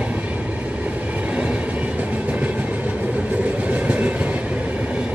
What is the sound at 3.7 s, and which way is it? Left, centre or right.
Train, right.